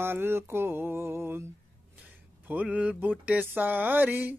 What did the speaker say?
रुमालको फुल बुटे sari.